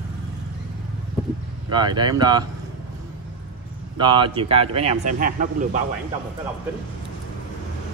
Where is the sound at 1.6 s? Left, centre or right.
Centre.